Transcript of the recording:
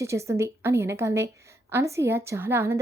చేస్తుంది అని వెనకాలనే అనసూయ చాలా ఆనంద.